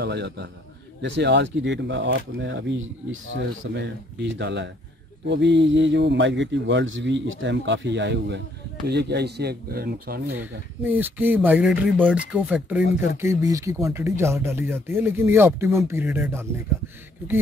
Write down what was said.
डाला जाता था। जैसे आज की डेट में आपने अभी इस समय बीज डाला है, तो अभी ये जो माइग्रेटिव बर्ड्स भी इस टाइम काफ़ी आए हुए हैं, तो ये क्या इससे नुकसान नहीं होगा? नहीं, इसकी माइग्रेटरी बर्ड्स को फैक्टर इन करके बीज की क्वांटिटी ज़्यादा डाली जाती है, लेकिन ये ऑप्टिमम पीरियड है डालने का, क्योंकि।